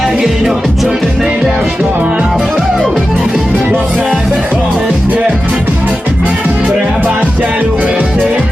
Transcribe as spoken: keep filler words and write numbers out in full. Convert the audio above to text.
Легіню, чом ти не йдеш до нас? До себе ходити, треба тя любити.